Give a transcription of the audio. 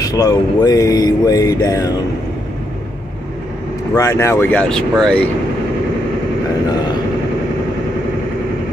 Slow way, way down. Right now we got spray, and